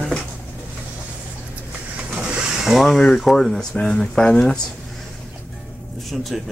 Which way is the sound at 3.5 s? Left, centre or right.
Centre.